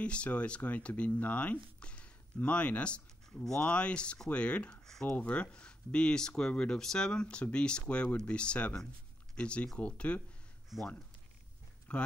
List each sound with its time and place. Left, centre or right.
0.0 s speech: centre
10.7 s speech: centre
11.9 s speech: centre